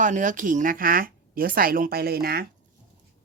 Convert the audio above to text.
เนื้อขิงนะคะ เดี๋ยวใส่ลงไปเลยนะ